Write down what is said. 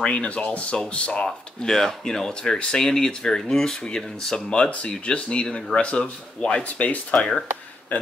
Terrain is all so soft. Yeah. You know, it's very sandy, it's very loose. We get into some mud, so you just need an aggressive wide space tire. And